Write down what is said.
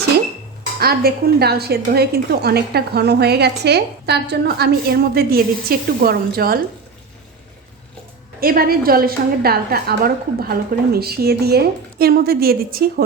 আর দেখুন ডাল সেদ্ধ হয়ে কিন্তু অনেকটা ঘন হয়ে গেছে। তার জন্য আমি এর মধ্যে দিয়ে দিচ্ছি একটু গরম জল। এবারে জলের সঙ্গে ডালটা আবারও খুব ভালো করে মিশিয়ে দিয়ে এর মধ্যে দিয়ে দিচ্ছি।